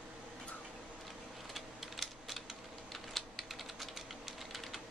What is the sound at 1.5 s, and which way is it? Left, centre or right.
Typing, centre.